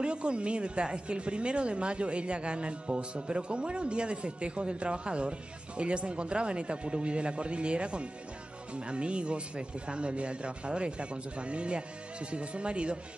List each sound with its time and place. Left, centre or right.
0.0 s a woman's voice: right